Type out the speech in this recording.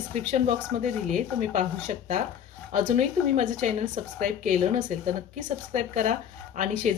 Description बॉक्समध्ये दिली आहे, तुम्ही पाहू शकता. अजूनही तुम्ही माझं चॅनल सबस्क्राईब केलं नसेल तर नक्की सबस्क्राईब करा आणि शेजारी.